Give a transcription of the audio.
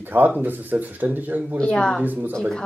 Die Karten, das ist selbstverständlich irgendwo, dass man die lesen muss, aber